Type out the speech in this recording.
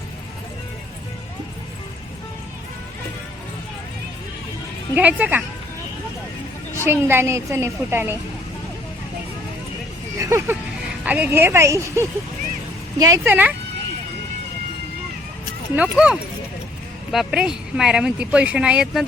घ्यायचं का शेंगदाणे, चणे, फुटाणे? अगे घे बाई, घ्यायचं ना? नको? बापरे, मायरा म्हणती पैसे नाही येत ना.